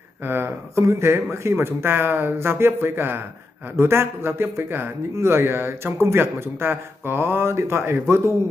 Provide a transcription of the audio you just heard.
Không những thế mà khi mà chúng ta giao tiếp với cả đối tác, giao tiếp với cả những người trong công việc mà chúng ta có điện thoại Vertu.